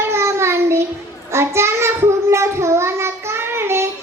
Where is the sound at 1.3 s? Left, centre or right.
Right.